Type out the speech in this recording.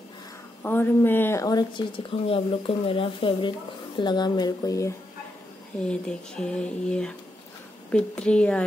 और मैं और एक चीज़ दिखाऊंगी आप लोग को, मेरा फेवरेट लगा मेरे को ये देखिए, ये पिट्रिया।